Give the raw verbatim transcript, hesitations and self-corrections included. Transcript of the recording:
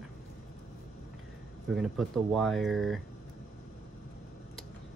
We're gonna put the wire.